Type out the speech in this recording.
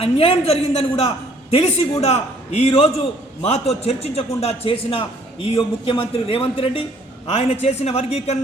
అన్యాయం జరిగిందని కూడా తెలిసి కూడా ఈరోజు మాతో చర్చించకుండా చేసిన ఈ ముఖ్యమంత్రి రేవంత్ రెడ్డి ఆయన చేసిన వర్గీకరణ.